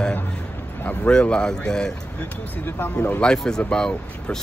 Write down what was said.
I've realized that, you know, life is about perspective.